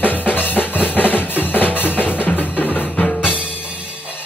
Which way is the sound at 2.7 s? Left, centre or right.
Left.